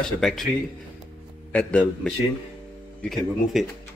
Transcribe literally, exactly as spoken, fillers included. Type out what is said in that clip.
The battery at the machine, you can remove it.